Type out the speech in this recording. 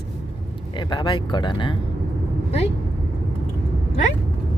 ఏ బాబాయ్ కూడానా?